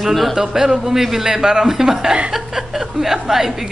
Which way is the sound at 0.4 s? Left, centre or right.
Centre.